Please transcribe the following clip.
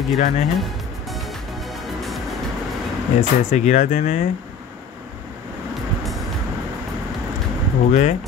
गिराने हैं, ऐसे ऐसे गिरा देने हैं। हो गए।